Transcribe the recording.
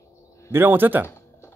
Берем вот это.